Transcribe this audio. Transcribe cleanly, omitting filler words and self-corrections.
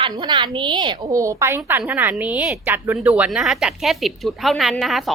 สั่นขนาดนี้ โอ้โห ไปยังสั่นขนาดนี้ จัดด่วนๆนะคะ จัดแค่10ชุดเท่านั้นนะคะ